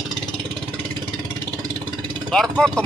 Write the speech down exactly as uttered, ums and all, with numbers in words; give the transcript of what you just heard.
Barko.